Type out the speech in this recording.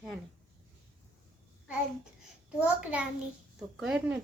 હેને? ઢોકળાની. તો કર ને.